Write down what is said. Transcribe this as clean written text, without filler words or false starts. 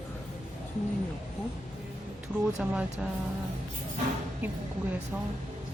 손님이 없고 들어오자마자 입구에서.